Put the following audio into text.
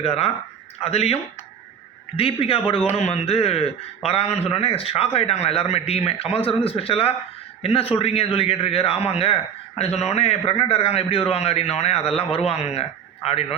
இருக்காராம். அதுலேயும் தீபிகா படுகோனும் வந்து வராங்கன்னு சொன்னோடனே ஷாக் ஆகிட்டாங்களா எல்லாருமே டீமே. கமல் சார் வந்து ஸ்பெஷலாக என்ன சொல்கிறீங்கன்னு சொல்லி கேட்டிருக்காரு. ஆமாங்க அப்படின்னு சொன்னோடனே ப்ரெக்னெண்ட்டாக இருக்காங்க எப்படி வருவாங்க அப்படின்னோடனே அதெல்லாம் வருவாங்கங்க அப்படின்னோடனே.